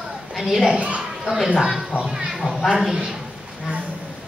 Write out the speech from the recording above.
อันนี้แหละก็เป็นหลักของบ้านหลีนะ